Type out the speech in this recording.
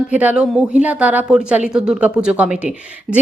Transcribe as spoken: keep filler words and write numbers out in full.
ফেরালো মহিলা দ্বারা পরিচালিত দুর্গাপুজো কমিটি।